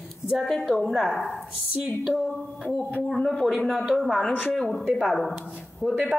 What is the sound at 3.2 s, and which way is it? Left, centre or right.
Speech, centre.